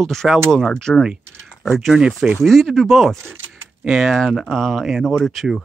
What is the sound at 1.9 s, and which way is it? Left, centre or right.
Speech, centre.